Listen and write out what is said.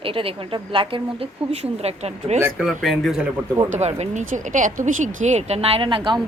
এটা দেখুন, এটা ব্ল্যাকের মধ্যে খুবই সুন্দর একটা dress. Black colour pant দিয়েও চাইলে পরতে পারবেন। নিচে এটা এত বেশি ঘের, এটা নায়রা না গাউন।